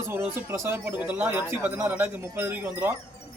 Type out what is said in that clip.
ஒரு வருஷம் ஃப்ரெஷ்ஷாகவே போட்டு கொடுத்துடலாம். எஃப்சி பார்த்தீங்கன்னா 2030 வரைக்கும் வந்துடும்.